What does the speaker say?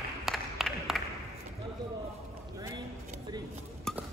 9-3.